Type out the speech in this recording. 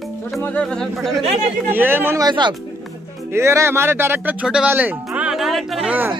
ये मोनू भाई साहब, ये रहे हमारे डायरेक्टर छोटे वाले। हाँ।